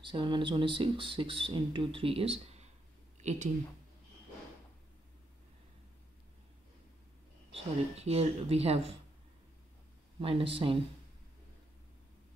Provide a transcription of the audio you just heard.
7 minus 1 is 6, 6 into 3 is 18. Sorry, here we have minus sign.